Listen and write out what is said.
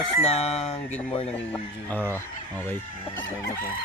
Ng Gilmore ng EEG. Ah, okay. Ganun siya.